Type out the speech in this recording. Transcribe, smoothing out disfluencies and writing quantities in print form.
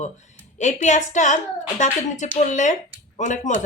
এই পেঁয়াজটা দাঁতের নিচে পড়লে অনেক মজা।